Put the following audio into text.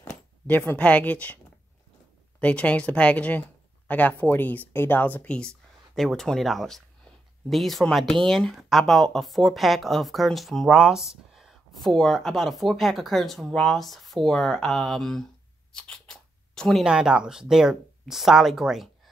Different package. They changed the packaging. I got 4 of these, $8 a piece. They were $20. These for my den. I bought a 4-pack of curtains from Ross for, I bought a 4-pack of curtains from Ross for $29. They're solid gray.